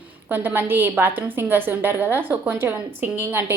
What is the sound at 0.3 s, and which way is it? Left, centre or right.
A woman's voice, right.